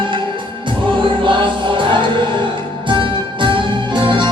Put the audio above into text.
Kurban sorarım.